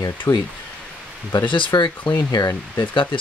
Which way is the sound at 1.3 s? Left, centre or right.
Left.